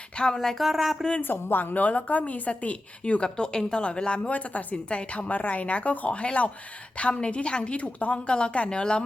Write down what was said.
ทำอะไรก็ราบรื่นสมหวังเนอะแล้วก็มีสติอยู่กับตัวเองตลอดเวลาไม่ว่าจะตัดสินใจทำอะไรนะ ก็ขอให้เราทำในทิศทางที่ถูกต้องก็แล้วกันเนอะแล้ว